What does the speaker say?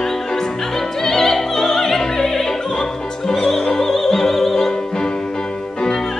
And in my makeup too.